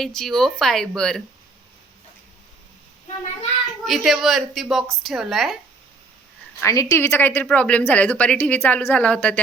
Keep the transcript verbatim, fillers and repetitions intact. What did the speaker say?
Jio fibre. इथे वरती box ठेवलाय आणि टीव्हीचा काहीतरी प्रॉब्लेम झालाय. दुपारी टीव्ही चालू झाला होता. त्या.